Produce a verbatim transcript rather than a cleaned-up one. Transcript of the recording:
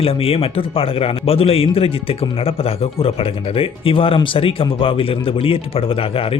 நிலைமையே மற்றொரு பாடகரான பதுளை இந்திரஜித்துக்கும் நடப்பதாக கூறப்படுகின்றது. இவ்வாரம் சரி கமபாவிலிருந்து வெளியேற்றப்படுவதாக.